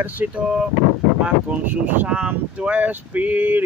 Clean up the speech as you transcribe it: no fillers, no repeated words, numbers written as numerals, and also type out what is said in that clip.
Ejército, mas con su Santo Espíritu.